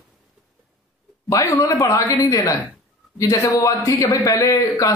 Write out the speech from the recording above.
भाई उन्होंने बढ़ा के नहीं देना है। ये जैसे वो बात थी कि भाई पहले।